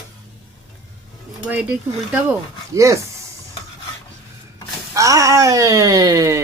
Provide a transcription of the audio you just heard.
এবার এটা কি উল্টাবো? ইয়েস।